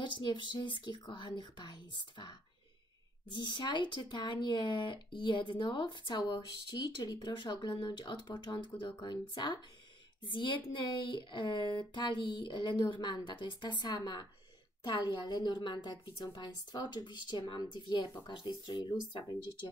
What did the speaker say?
Serdecznie wszystkich kochanych Państwa. Dzisiaj czytanie jedno w całości, czyli proszę oglądnąć od początku do końca, z jednej talii Lenormanda. To jest ta sama talia Lenormanda, jak widzą Państwo. Oczywiście mam dwie po każdej stronie lustra, będziecie